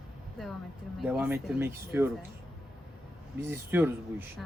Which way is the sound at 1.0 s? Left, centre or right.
Centre.